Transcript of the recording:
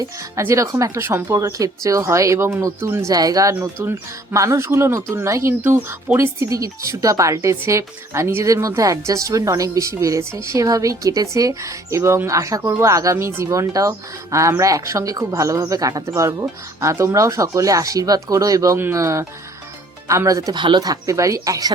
যেরকম একটা সম্পর্কের ক্ষেত্রেও হয়, এবং নতুন জায়গা, নতুন মানুষগুলো নতুন নয়, কিন্তু পরিস্থিতি কিছুটা পাল্টেছে, নিজেদের মধ্যে অ্যাডজাস্টমেন্ট অনেক বেশি বেড়েছে, সেভাবেই কেটেছে। এবং আশা করব আগামী জীবনটাও আমরা একসঙ্গে খুব ভালোভাবে কাটাতে পারবো। তোমরাও সকলে আশীর্বাদ করো এবং আমরা যাতে ভালো থাকতে পারি একসাথে।